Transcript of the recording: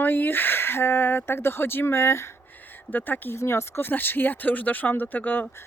No i tak dochodzimy do takich wniosków, znaczy ja to już doszłam do tego.